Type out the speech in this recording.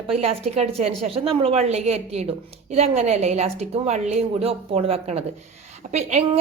അപ്പോൾ ഇലാസ്റ്റിക് അടിച്ചതിന് ശേഷം നമ്മൾ വള്ളി കയറ്റിയിടും. ഇതങ്ങനെയല്ല, ഇലാസ്റ്റിക്കും വള്ളിയും കൂടി ഒപ്പമാണ് വെക്കണത്. അപ്പോൾ എങ്ങനെ